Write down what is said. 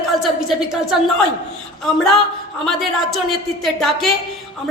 Culture বিজেপির culture নয়। আমরা আমাদের রাজ্য নেতৃত্বের ডাকে আমরা।